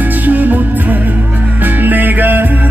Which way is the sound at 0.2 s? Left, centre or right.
Right.